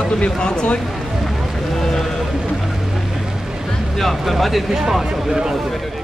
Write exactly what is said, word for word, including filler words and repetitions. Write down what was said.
Um Ihr Fahrzeug. Äh, ja, dann weiterhin viel Spaß auch mit dem Auto.